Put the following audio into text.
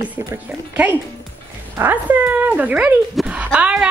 Super cute. Okay, awesome. Go get ready. All